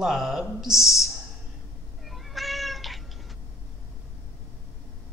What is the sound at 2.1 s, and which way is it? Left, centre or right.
Cat, centre.